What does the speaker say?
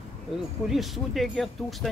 Kuri sudegė.